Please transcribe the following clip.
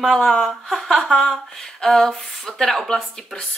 Malá, hahaha, v teda oblasti prsou.